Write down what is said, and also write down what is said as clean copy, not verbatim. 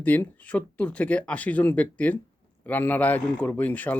দিন 70 থেকে 80 জন ব্যক্তির রান্নার আয়োজন করব ইনশাআল্লাহ।